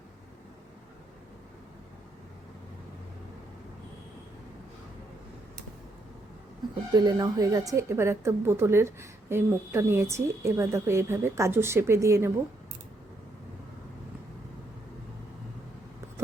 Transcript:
বেলে নেওয়া হয়ে গেছে। এবার একটা বোতলের এই মুখটা নিয়েছি। এবার দেখো এইভাবে কাজুর শেপে দিয়ে নেব।